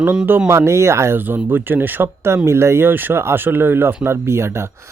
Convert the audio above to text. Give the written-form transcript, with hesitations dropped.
আনন্দ মানেই আয়োজন, বুঝছেন? সবটা মিলাইয়া আসলে হইলো আপনার বিয়াটা।